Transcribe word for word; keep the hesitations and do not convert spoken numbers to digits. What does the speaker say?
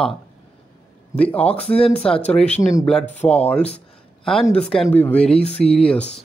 The oxygen saturation in blood falls, and this can be very serious.